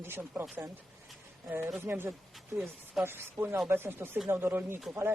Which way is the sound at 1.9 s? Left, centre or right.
Right.